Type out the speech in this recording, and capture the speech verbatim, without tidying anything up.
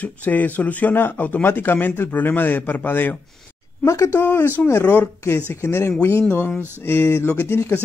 Se soluciona automáticamente el problema de parpadeo. Más que todo es un error que se genera en Windows. Eh, lo que tienes que hacer